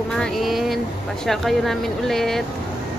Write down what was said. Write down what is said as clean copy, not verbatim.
Kumain. Pasyal kayo namin ulit.